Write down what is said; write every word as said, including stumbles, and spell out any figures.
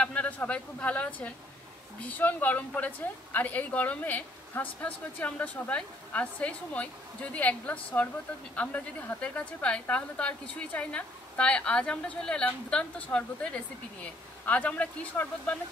আপনারা সবাই খুব ভালো আছেন। ভীষণ গরম পড়েছে, আর এই গরমে হাঁসফাঁস করছি আমরা সবাই। আর সেই সময় যদি এক গ্লাস শরবত আমরা যদি হাতের কাছে পাই তাহলে তো আর কিছুই চাই না। তাই আজ আমরা চলে এলাম দুর্দান্ত শরবতের রেসিপি নিয়ে। আজ আমরা কি শরবত বানাচ্ছি?